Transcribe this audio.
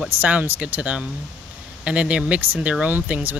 What sounds good to them. And then they're mixing their own things with.